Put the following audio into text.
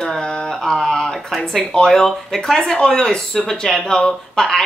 The cleansing oil. The cleansing oil is super gentle, but I